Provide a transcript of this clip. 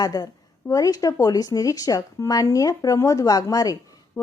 आदर. वरिष्ठ पोलीस निरीक्षक माननीय प्रमोद वाघमारे.